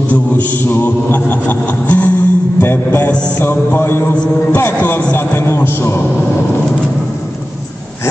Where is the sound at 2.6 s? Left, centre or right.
Left.